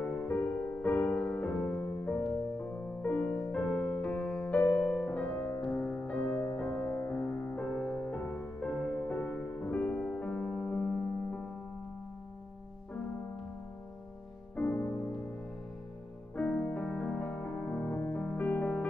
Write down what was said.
(no speech)